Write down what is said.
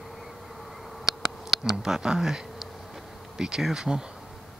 Bye-bye. Be careful.